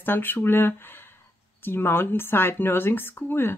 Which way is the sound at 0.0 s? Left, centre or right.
Left.